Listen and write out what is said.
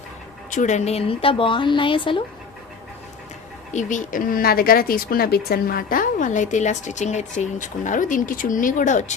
చూడండి ఎంత బాగున్నాయి అసలు. ఇవి నా దగ్గర తీసుకున్న బిట్స్ అనమాట. వాళ్ళైతే ఇలా స్టిచ్చింగ్ అయితే చేయించుకున్నారు. దీనికి చున్నీ కూడా వచ్చింది.